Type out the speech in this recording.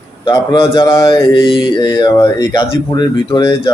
তা আপনারা যারা এই গাজীপুরের ভিতরে।